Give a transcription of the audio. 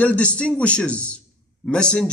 Distinguishes messenger.